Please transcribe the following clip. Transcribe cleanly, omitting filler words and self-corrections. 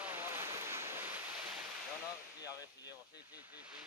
No, no, sí, a ver si llego. Sí.